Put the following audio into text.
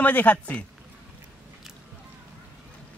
মধ্যে খাচ্ছি।